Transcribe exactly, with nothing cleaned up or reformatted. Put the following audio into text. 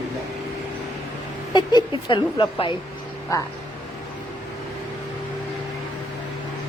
สรุปเราไปว่า